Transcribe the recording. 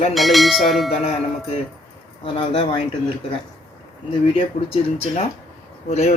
நல்லா யூஸ் ஆகிறது தானே நமக்கு, அதனால தான் வாங்கிட்டு வந்திருக்கிறேன். இந்த வீடியோ பிடிச்சிருந்துச்சுன்னா ஒரே.